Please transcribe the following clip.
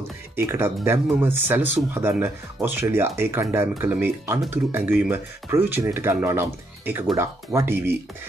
ඒකටත් දැම්මම සැලසුම් හදන්න ඔස්ට්‍රේලියා ඒ කණ්ඩායම කළ මේ අනතුරු ඇඟවීම ප්‍රයෝජනයට ගන්නවා නම් ඒක ගොඩක් වටීවි.